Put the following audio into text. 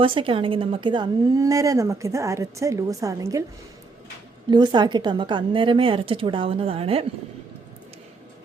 ദോശയ്ക്കാണെങ്കിൽ നമുക്കിത് അന്നേരം നമുക്കിത് അരച്ച് ലൂസാണെങ്കിൽ ലൂസാക്കിയിട്ട് നമുക്ക് അന്നേരമേ അരച്ച് ചൂടാവുന്നതാണ്.